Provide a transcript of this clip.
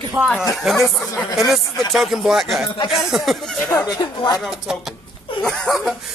God. And this is the token black guy. I gotta get the token black. I'm token.